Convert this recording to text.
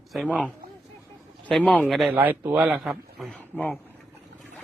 ใส่หม่อง ใส่หม่องก็ได้หลายตัวแล้วครับ หม่อง